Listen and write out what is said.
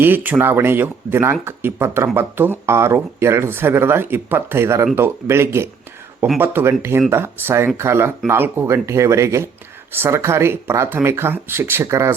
ಈ ಚುನಾವಣೆಯು ದಿನಾಂಕ 29-6-2025ರಂದು ಬೆಳಿಗ್ಗೆ 9 ಗಂಟೆಯಿಂದ ಸಾಯಂಕಾಲ 4 ಗಂಟೆಯವರೆಗೆ ಸರ್ಕಾರಿ ಪ್ರಾಥಮಿಕ ಶಿಕ್ಷಕರ.